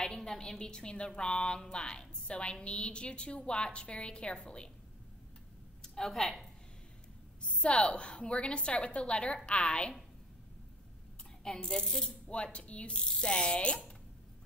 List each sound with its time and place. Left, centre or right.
0.0 s a sound: centre
0.6 s a woman's voice: centre
6.0 s speech: centre
7.6 s a woman's voice: left
11.7 s speech: centre
12.5 s ratchet: left
12.9 s a woman's voice: left